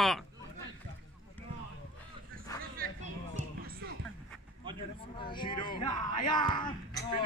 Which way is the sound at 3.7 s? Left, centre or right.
Right.